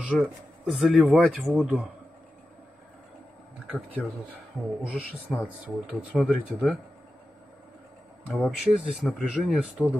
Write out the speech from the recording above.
Уже заливать воду. Да как тебе тут? О, уже 16 вольт. Вот смотрите, да? А вообще здесь напряжение 120.